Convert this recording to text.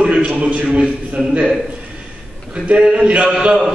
소리를 전부 지르고 있었는데 그때는 이라크가.